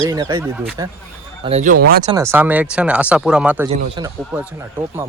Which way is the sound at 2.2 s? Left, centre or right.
Centre.